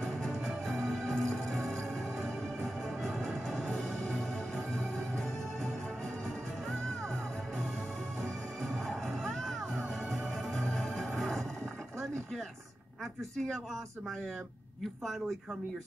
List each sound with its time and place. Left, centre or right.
0.0 s music: centre
8.2 s music: centre
10.7 s music: centre
14.8 s a man's voice: centre